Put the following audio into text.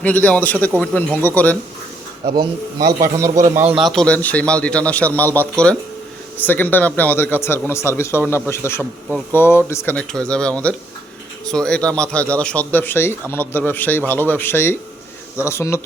আপনি যদি আমাদের সাথে কমিটমেন্ট ভঙ্গ করেন এবং মাল পাঠানোর পরে মাল না তোলেন, সেই মাল রিটার্ন আসে আর মাল বাদ করেন, সেকেন্ড টাইম আপনি আমাদের কাছে আর কোনো সার্ভিস পাবেন না, আপনার সাথে সম্পর্ক ডিসকানেক্ট হয়ে যাবে আমাদের। সো এটা মাথায়, যারা সৎ ব্যবসায়ী, আমানতদার ব্যবসায়ী, ভালো ব্যবসায়ী, যারা সুন্নত।